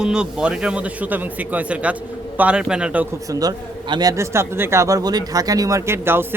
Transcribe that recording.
বডিটার মধ্যে সুতো এবং সিকোয়েন্সের কাজ, পাড়ের প্যানেলটাও খুব সুন্দর। আমি অ্যাড্রেসটা আপনাদেরকে আবার বলি, ঢাকা নিউ মার্কেট, গাউসিয়া।